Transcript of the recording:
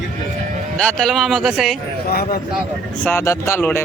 दाताला मामा कसं आहे? सहा दात कालोड आहे.